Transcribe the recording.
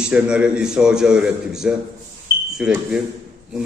İşlemleri İsa Hoca öğretti bize sürekli.